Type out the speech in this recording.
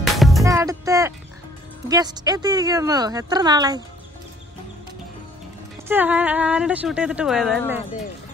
അടുത്ത ഗസ്റ്റ് എത്തിയിരിക്കുന്നു. എത്ര നാളായി ആരുടെ ഷൂട്ട് ചെയ്തിട്ട് പോയതല്ലേ?